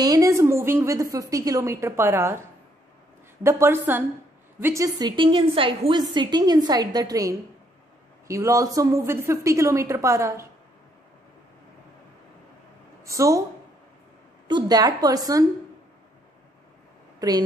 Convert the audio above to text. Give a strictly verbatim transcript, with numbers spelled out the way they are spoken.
Train is moving with fifty kilometers per hour. The person which is sitting inside, who is sitting inside the train, he will also move with fifty kilometers per hour. So to that person, train.